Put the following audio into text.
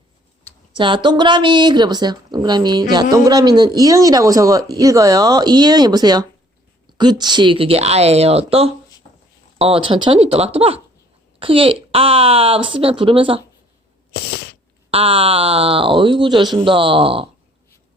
자, 동그라미 그려보세요. 동그라미. 자, 동그라미는 이응이라고 적어 읽어요. 이응 해보세요. 그치, 그게 아예요. 또, 천천히 또박또박. 크게, 아, 쓰면 부르면서. 아, 어이구, 잘 쓴다.